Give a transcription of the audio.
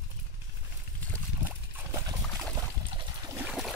(no speech)